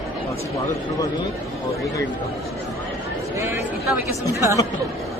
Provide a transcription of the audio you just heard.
지금 안으로 들어가는 예정입니다. 네, 이따 뵙겠습니다.